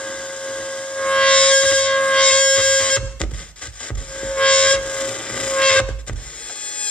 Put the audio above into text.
(no speech)